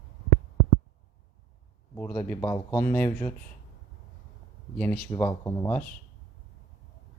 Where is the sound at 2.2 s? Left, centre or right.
Centre.